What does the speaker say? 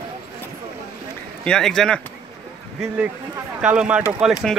यहाँ एकजना दिदीले कालो माटो कलेक्सन।